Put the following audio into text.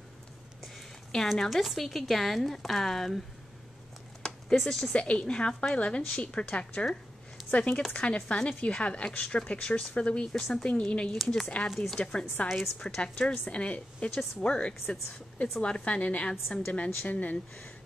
And now this week again, this is just an 8.5 by 11 sheet protector. So I think it's kind of fun if you have extra pictures for the week or something, you know, you can just add these different size protectors and it just works. It's a lot of fun and adds some dimension and